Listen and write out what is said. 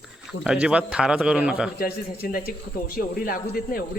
अजिबात थाराच करू नका. पुढच्या वर्षी सचिनदाची तोशी एवढी लागू देत नाही, एवढी.